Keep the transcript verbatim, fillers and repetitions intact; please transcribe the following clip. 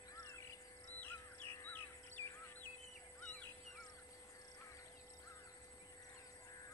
(no speech)